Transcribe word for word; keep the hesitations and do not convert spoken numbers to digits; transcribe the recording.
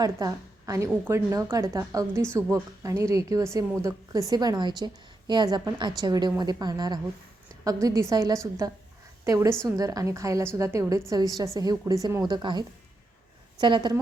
काढता आणि उकड न काढता अगदी सुबक आणि रेखीव असे मोदक कसे बनवायचे हे आज आपण आजच्या व्हिडिओमध्ये पाहणार आहोत. अगदी दिसायलासुद्धा तेवढेच सुंदर आणि खायलासुद्धा तेवढेच चविष्ट असे हे उकडीचे मोदक आहेत. चला तर मग.